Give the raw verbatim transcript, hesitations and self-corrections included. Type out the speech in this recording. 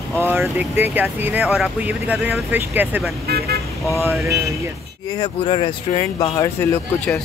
और देखते हैं क्या सीन है और आपको ये भी दिखाता हूँ यहाँ पे फ़िश कैसे बनती है। और यस, ये है पूरा रेस्टोरेंट, बाहर से लोग कुछ ऐसा।